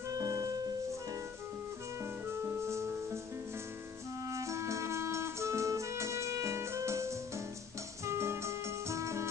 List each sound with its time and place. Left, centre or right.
0.1 s music: right
2.6 s music: right
4.3 s music: right